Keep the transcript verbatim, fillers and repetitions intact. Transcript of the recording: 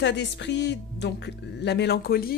D'esprit, donc la mélancolie.